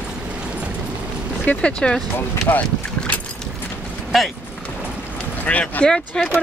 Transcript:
Let's get pictures. All the time. Hey! Garrett, take one.